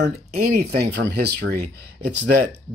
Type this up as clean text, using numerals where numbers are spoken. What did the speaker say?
Learned anything from history, it's that